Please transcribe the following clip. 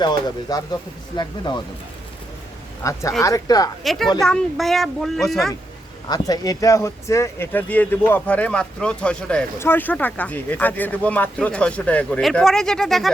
দেওয়া যাবে, যার যত পিস লাগবে দেওয়া যাবে। আচ্ছা, আরেকটা এটার দাম ভাইয়া বললেন না? আচ্ছা, এটা হচ্ছে, এটা দিয়ে দেবো অফারে মাত্র 600 টাকা করে। 600 টাকা। জি, এটা দিয়ে দেবো মাত্র 600 টাকা করে। এরপরে যেটা দেখাবেন।